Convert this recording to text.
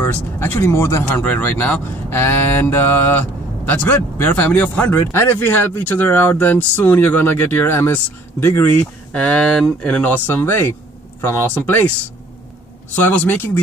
Actually more than 100 right now, and that's good. We are a family of 100, and if we help each other out, then soon you're gonna get your MS degree, and in an awesome way, from an awesome place. So I was making